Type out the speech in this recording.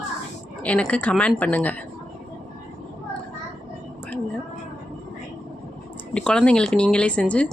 எனக்கு கமெண்ட் பண்ணுங்கள். பாருங்க, இப்படி குழந்தைங்களுக்கு நீங்களே செஞ்சு.